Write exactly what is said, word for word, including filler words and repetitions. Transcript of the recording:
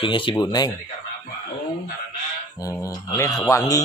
Punya si Bu Neng. Oh. Hmm, ini wangi.